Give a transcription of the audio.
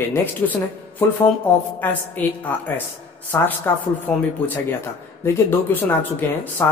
Next question है full form of SARS। SARS का full form भी पूछा गया था। देखिए दो क्वेश्चन आ चुके हैं।